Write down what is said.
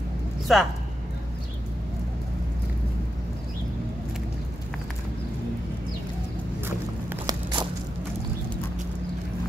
Sir.